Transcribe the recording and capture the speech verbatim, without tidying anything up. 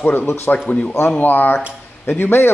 What it looks like when you unlock. And you may have